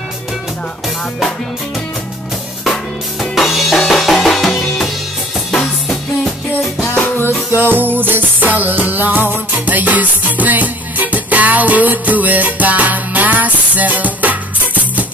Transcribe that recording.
Used to think that I would go this all alone. I used to think that I would do it by myself.